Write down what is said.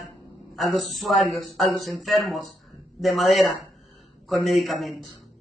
A los usuarios, a los enfermos de madera con medicamento.